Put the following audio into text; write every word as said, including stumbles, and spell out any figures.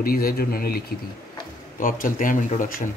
है जो उन्होंने लिखी थी। तो अब चलते हैं हम इंट्रोडक्शन।